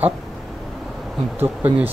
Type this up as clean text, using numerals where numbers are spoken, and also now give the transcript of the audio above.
Up untuk pengisian.